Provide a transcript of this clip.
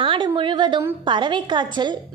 நாடு முழுவதும் பறவை காய்ச்சல்.